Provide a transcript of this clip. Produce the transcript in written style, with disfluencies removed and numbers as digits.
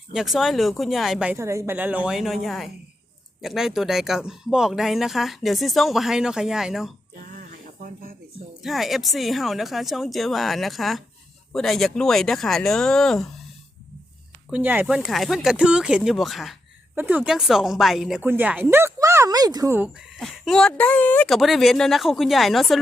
อยากซอยหรือคุณยายใบเท่าไรใบละ100เนาะยาย อยากได้ตัวใดก็บอกได้นะคะ เดี๋ยวซิส่งมาให้เนาะค่ะยายเนาะ จ้าให้อภรพาไปส่ง ค่ะ FC เฮานะคะ ช่องเจวานะคะ ผู้ใดอยากรวยนะคะเลยคุณยายเพิ่นขายเพิ่นกระทือเข็นอยู่บ่ค่ะเพิ่นถูกจังสองใบเนี่ยคุณยายนึกว่าไม่ถูก งวดได้กับบริเวณแล้วนะของคุณยายเนาะส